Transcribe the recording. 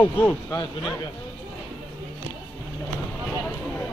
Good.